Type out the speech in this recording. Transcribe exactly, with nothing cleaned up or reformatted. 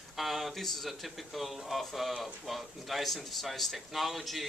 Uh, this is a typical of uh, well, dye synthesized technology.